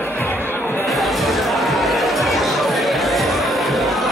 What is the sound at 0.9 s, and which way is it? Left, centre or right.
Music, centre.